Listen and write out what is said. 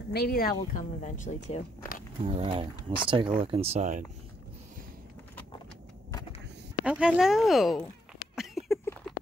Maybe that will come eventually too. All right, let's take a look inside. Oh, hello.